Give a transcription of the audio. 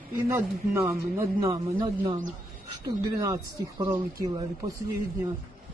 І над нами, над нами, над нами. Штук 12 їх пролетіло. І последня.